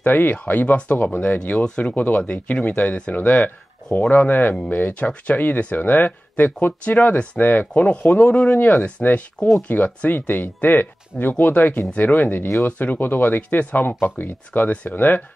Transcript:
たいハイバスとかもね、利用することができるみたいですので、これはね、めちゃくちゃいいですよね。で、こちらですね、このホノルルにはですね、飛行機がついていて、旅行代金0円で利用することができて3泊5日ですよね。